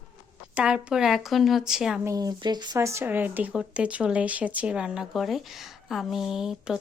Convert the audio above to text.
তারপর এখন হচ্ছে আমি ব্রেকফাস্ট রেডি করতে চলে এসেছি রান্নাঘরে। আমি।